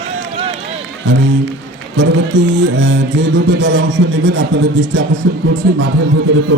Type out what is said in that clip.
আমি পরবর্তী যে দুটো দল অংশ নেবেন আপনাদের দৃষ্টি আকর্ষণ করছি, মাঠের ভেতরে।